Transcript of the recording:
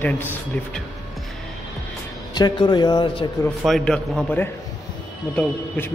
Lift check करो यार, check करो, फायर डक वहाँ पर है, मतलब कुछ भी।